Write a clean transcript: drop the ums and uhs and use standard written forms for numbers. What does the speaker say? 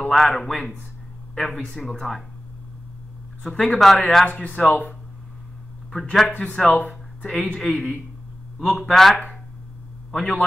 The latter wins every single time. So think about it, ask yourself, project yourself to age 80, look back on your life.